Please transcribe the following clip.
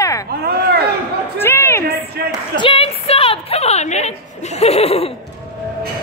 James! James sub! Come on, man!